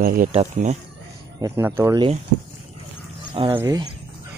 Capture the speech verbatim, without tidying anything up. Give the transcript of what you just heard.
ये टप में इतना तोड़ लिए और अभी।